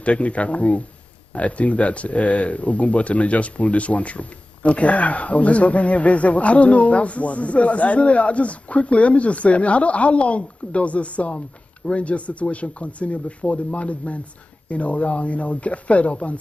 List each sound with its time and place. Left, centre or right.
0.0 s speech: left